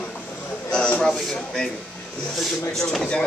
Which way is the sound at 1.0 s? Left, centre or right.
Centre.